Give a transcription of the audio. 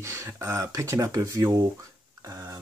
picking up of your